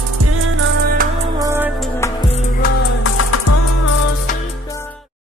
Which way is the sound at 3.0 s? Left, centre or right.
Left.